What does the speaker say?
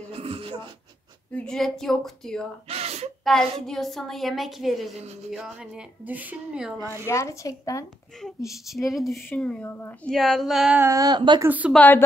Diyor. Ücret yok diyor. Belki diyor sana yemek veririm diyor. Hani düşünmüyorlar. Gerçekten işçileri düşünmüyorlar. Yallah. Bakın su bardağı.